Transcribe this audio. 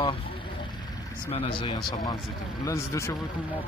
السمانه الجاية ان شاء الله نزيدو ولا نزيدو نشوفو لكم.